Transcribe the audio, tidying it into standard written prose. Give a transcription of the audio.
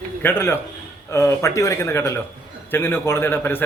കേട്ടല്ലോ, പട്ടി കുരയ്ക്കുന്ന കേട്ടല്ലോ. ചെങ്ങന്നൂർ കോടതിയുടെ പരിസരം.